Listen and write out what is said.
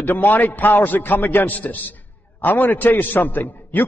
Demonic powers that come against us. I want to tell you something. You